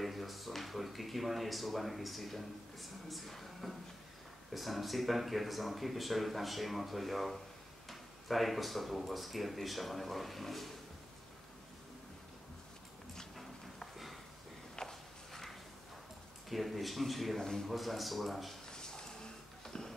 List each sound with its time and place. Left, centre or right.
0.0 s speech: centre
14.8 s walk: centre
16.4 s speech: centre
17.4 s a man's voice: centre
17.6 s speech: centre
18.7 s a sound: centre